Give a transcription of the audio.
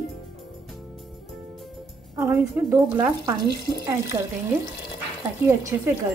अब हम इसमें 2 ग्लास पानी इसमें ऐड कर देंगे ताकि ये अच्छे से गल।